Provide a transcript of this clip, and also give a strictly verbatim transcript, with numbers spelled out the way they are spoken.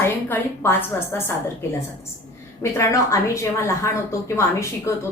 सायंकाळी पाच वाजता सादर केला जात असे. मित्रांनो, आम्ही जेव्हा लहान होतो किंवा आम्ही शिकत होतो.